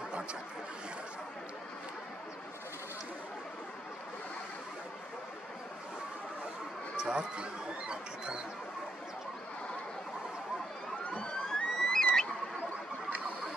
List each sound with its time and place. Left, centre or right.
7.0 s speech: centre
11.1 s emergency vehicle: left
11.4 s a sound: centre